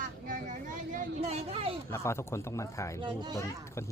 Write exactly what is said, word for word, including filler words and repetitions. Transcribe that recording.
แล้วก็ทุกคนต้องมาถ่ายรูปบนก้อน